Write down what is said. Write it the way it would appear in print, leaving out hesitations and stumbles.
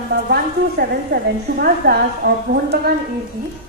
Number 1277, Subhash Das of Mohun Bagan AC.